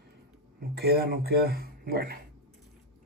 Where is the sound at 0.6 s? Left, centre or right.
Right.